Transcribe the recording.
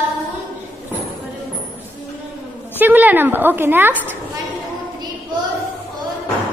Singular number. Okay, next. 1, 2, 3, 4, 4.